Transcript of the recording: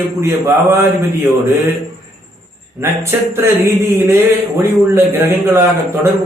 கூடிய பாவாதிபதியோடு நட்சத்திர ரீதியிலே ஒளி உள்ள கிரகங்களாக தொடர்பு.